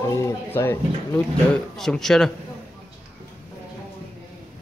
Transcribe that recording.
Txais lub cawv xyoo tshiab na.